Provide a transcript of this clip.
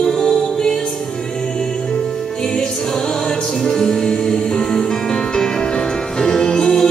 Hope is frail, it's hard to give.